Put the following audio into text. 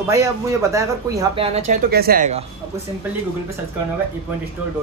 तो भाई अब मुझे बताएं, अगर कोई यहाँ पे आना चाहे तो कैसे आएगा? आपको सिंपली गूगल पे सर्च करना होगा epointstore।